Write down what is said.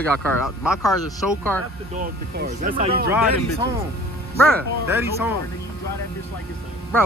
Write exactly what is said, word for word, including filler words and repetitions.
Y'all car. My car is a show car. Have to dog the cars. That's how you drive them bitches. Home. Bruh. Daddy's home. You drive that bitch like it's a. Bro.